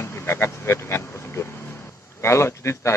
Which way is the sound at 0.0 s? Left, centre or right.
Left.